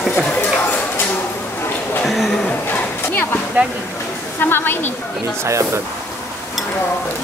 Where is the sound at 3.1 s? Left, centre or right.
Left.